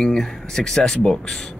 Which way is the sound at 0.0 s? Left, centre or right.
Centre.